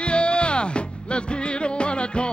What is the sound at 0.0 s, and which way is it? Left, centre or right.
Music, left.